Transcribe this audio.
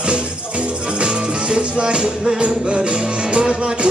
He sits like a man, but he smiles like a